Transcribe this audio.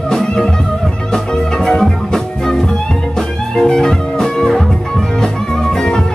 (no speech)